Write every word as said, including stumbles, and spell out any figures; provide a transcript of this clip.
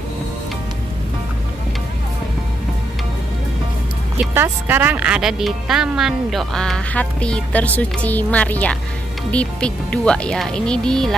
Kita sekarang ada di Taman Doa Hati Tersuci Maria di P I K dua ya. Ini di